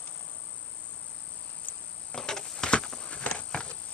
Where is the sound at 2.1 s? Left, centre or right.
Centre.